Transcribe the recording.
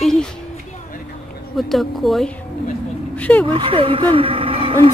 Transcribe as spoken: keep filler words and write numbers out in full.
Вот такой. Большой, большой. И он, он.